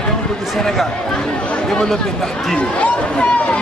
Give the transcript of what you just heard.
Dama bëgg Sénégal développé ndax diine.